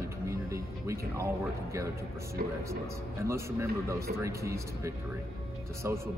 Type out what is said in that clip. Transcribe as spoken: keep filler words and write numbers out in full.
Community, we can all work together to pursue excellence. And let's remember those three keys to victory: to social.